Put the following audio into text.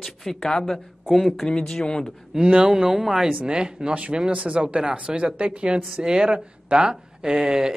Tipificada como crime hediondo. Não, não mais, né? Nós tivemos essas alterações até que antes era, tá?